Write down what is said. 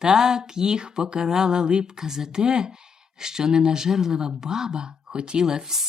Так їх покарала Липка за те, що ненажерлива баба хотіла.